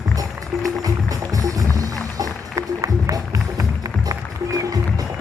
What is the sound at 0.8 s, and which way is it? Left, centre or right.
Music, right.